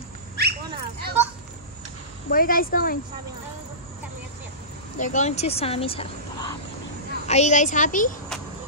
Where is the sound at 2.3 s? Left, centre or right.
Left.